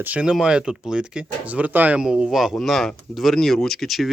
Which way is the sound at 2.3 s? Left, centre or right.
Centre.